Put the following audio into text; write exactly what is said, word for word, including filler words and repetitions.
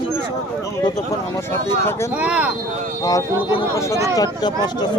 ততক্ষণ আমার সাথেই থাকেন। আর কোনো কোনোটার সাথে চারটা পাঁচটা।